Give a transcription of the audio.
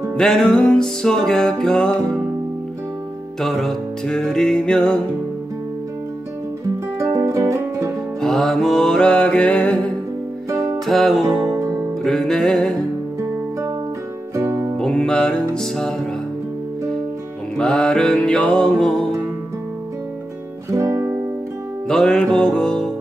내 눈 속에 별 떨어뜨리면 황홀하게 타오르네. 목마른 사람, 목마른 영혼, 널 보고.